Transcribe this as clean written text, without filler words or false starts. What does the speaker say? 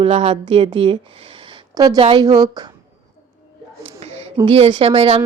হাত দিয়ে দিয়ে। তো যাই হোক, গিয়ে সেমাই রান্না।